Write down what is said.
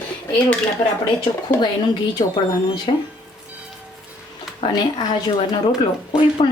એ રોટલા પર આપણે ચોખ્ખું ગાયનું ઘી ચોપડવાનું છે અને આ જુવારનો રોટલો કોઈ પણ.